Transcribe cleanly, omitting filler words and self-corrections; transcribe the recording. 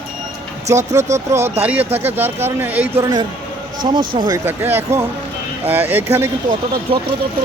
যত্রতত্র দাঁড়িয়ে থাকে, যার কারণে এই ধরনের সমস্যা হয়ে থাকে। এখন এখানে কিন্তু অটোটা যত্রতত্র।